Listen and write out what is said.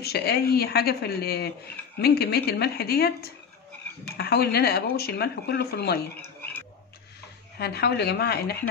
اي حاجة من كمية الملح ديت. هحاول ان أنا ابوش الملح كله في المية. هنحاول يا جماعة ان إحنا.